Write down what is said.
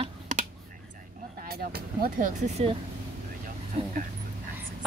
บ่ตายดอก หัวเถิกซื่อๆ